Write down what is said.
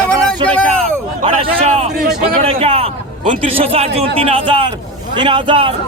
800 টাকা, 2800 টাকা, 2900 4 জন, 3000, 3000।